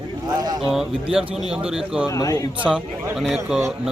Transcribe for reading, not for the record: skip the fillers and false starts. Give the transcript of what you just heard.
વિદ્યાર્થીઓની અંદર એક નવો ઉત્સાહ અને એક